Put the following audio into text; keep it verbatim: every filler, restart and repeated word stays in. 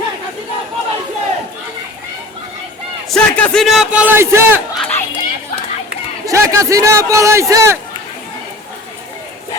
শেখ হাসিনা পালাইছে, শেখ হাসিনা পালাইছে।